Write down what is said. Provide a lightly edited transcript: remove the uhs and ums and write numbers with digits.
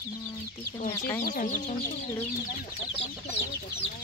Tí cái mẹ cái gì luôn.